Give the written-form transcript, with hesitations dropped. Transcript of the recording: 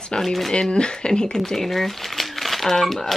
It's not even in any container.